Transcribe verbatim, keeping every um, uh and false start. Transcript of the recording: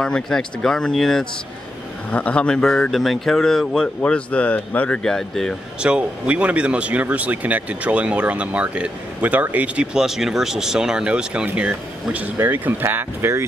Garmin connects to Garmin units, Humminbird to Minn Kota. What, what does the MotorGuide do? So we want to be the most universally connected trolling motor on the market. With our H D Plus universal sonar nose cone here, which is very compact, very